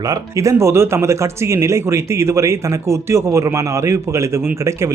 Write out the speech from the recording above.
இதன்போது தமது கட்சியின் நிலை குறித்து இதுவரை தனக்கு உத்தியோகபூர்வமான அறிவிப்புகள் எதுவும் கிடைக்கவில்லை.